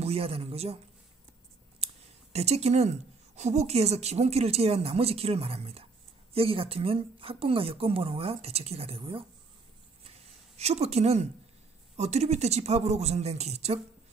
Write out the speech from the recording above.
무의하다는 거죠. 대체키는 후보키에서 기본키를 제외한 나머지 키를 말합니다. 여기 같으면 학번과 여권번호가 대체키가 되고요. Superkey는 attribute 집합으로 구성된 키, 즉.